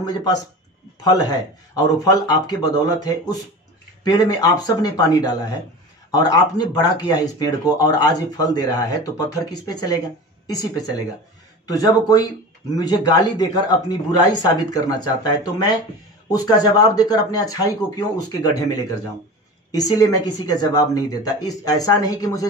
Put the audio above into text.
मेरे पास फल है और वो फल आपके बदौलत है। उस पेड़ में आप सब ने पानी डाला है और आपने बड़ा किया है इस पेड़ को और आज ये फल दे रहा है, तो पत्थर किस पे चलेगा? इसी पे चलेगा। तो जब कोई मुझे गाली देकर अपनी बुराई साबित करना चाहता है तो मैं उसका जवाब देकर अपने अच्छाई को क्यों उसके गड्ढे में लेकर जाऊं? इसीलिए मैं किसी का जवाब नहीं देता। ऐसा नहीं कि मुझे।